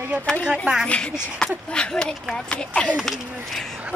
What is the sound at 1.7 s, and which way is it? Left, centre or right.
Child singing, centre.